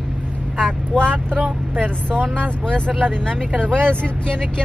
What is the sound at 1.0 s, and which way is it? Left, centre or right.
Speech, left.